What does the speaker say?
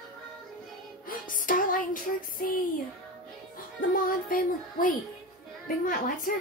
Starlight and Trixie! The Mod family. Wait, Big Mike likes her?